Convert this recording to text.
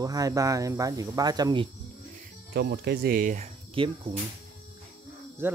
23 em bán chỉ có 300.000 cho một cái dề kiếm củng rất.